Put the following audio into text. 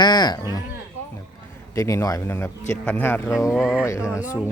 7,500 เด็กหน่อยๆพี่น้องครับ7,500สูง